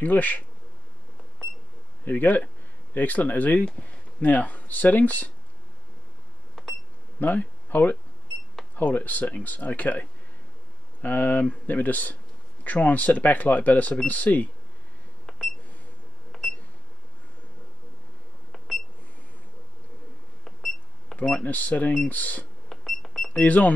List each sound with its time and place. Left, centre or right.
0.0 s speech: left
2.0 s speech: left
7.2 s speech: left
15.2 s a sound: centre
20.4 s a sound: centre
21.2 s speech: left
22.7 s cash register: centre
23.3 s speech: left